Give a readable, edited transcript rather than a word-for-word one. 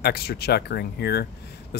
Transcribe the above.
Extra checkering here.